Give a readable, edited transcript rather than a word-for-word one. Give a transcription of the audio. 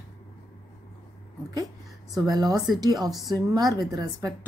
Okay, so velocity of swimmer with respect